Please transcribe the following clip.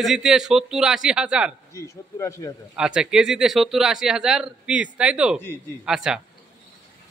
কেজিতে 70-80 হাজার। জি, 70-80 হাজার। আচ্ছা, কেজিতে 70-80 হাজার পিস, তাই তো? জি জি। আচ্ছা।